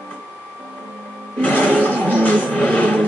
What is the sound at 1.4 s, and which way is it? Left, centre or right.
Music, left.